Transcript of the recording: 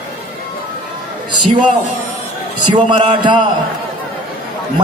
Shiv Maratha.